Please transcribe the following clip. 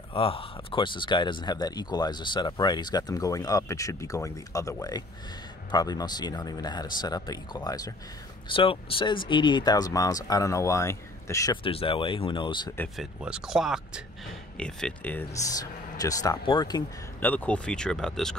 Oh, of course this guy doesn't have that equalizer set up right. He's got them going up. It should be going the other way. Probably most of you don't even know how to set up an equalizer. So, it says 88,000 miles. I don't know why the shifter's that way. Who knows if it was clocked, if it is just stopped working. Another cool feature about this